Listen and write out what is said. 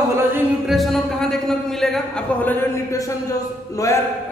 Holozoic nutrition और कहाँ देखने को मिलेगा आपको? होलोजोइक न्यूट्रिशन जो लोअर